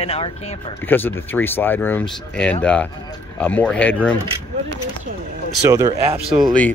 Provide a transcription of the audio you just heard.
In our camper. Because of the 3 slide rooms and more headroom. So they're absolutely